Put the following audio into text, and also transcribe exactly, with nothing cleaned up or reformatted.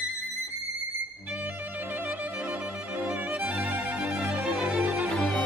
(no speech)